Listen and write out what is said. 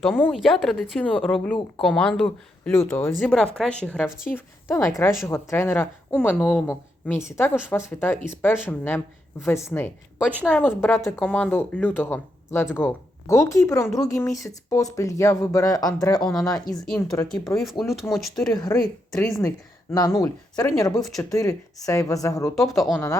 Тому я традиційно роблю команду лютого. Зібрав кращих гравців та найкращого тренера у минулому місяці. Також вас вітаю із першим днем весни. Починаємо збирати команду лютого. Let's go! Голкіпером другий місяць поспіль я вибираю Андре Онана із Інтера, який провів у лютому 4 гри, 3 з них на 0. Середньо робив 4 сейви за гру. Тобто Онана.